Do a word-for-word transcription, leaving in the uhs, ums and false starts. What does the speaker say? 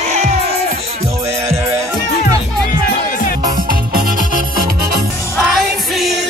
You wear the red. I feel.